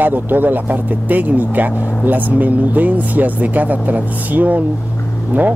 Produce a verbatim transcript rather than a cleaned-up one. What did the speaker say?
Toda la parte técnica, las menudencias de cada tradición, ¿no?